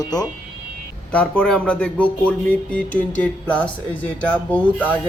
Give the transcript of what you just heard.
তারপরে আমরা দেখব কলমি P28 plus. এই যে এটা বহুত আগে।